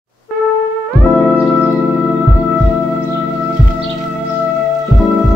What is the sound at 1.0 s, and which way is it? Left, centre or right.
Music, centre.